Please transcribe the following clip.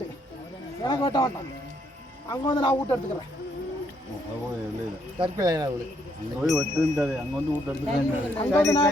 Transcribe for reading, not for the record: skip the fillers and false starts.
எனக்கு வெட்ட வேண்டாம். அங்கே வந்து நான் வீட்டு எடுத்துக்கிறேன். அங்கே போய் வெட்டுன்ட்டாரு, அங்கே வந்து வீட்டு எடுத்துக்கிறேன். அங்கே வந்து நான்.